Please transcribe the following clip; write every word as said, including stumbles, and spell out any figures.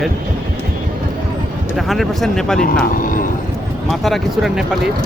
এটা hundred percent Nepali না, মাথাটা কিছুটা নেপালি।